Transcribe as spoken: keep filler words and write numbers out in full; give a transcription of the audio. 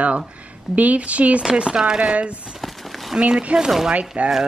Beef cheese tostadas. I mean, the kids will like those.